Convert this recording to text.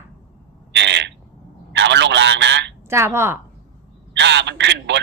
เออ ถามมันลงล่างนะ จ้าพ่อ ถ้ามันขึ้นบน